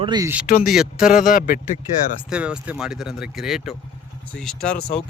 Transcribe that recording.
ನೋಡ್ರಿ, ಇಷ್ಟೊಂದು ಎತ್ತರದ ಬೆಟ್ಟಕ್ಕೆ ರಸ್ತೆ ವ್ಯವಸ್ಥೆ ಮಾಡಿದ್ದಾರೆ ಅಂದರೆ ಗ್ರೇಟು. ಸೊ ಇಷ್ಟಾರು.